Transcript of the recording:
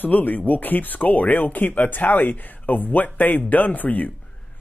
Absolutely will keep score. They will keep a tally of what they've done for you.